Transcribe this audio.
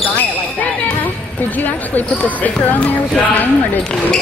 Buy it like that. Did you actually put the sticker on there with his name, or did you?